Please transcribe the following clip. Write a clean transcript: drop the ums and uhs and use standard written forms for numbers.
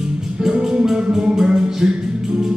É o mesmo mentido.